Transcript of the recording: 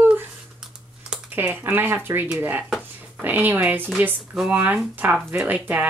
Okay, I might have to redo that. But anyways, you just go on top of it like that.